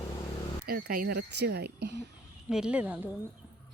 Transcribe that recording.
കൈ നിറച്ചുമായി. വലുതാ തോന്നുന്നു.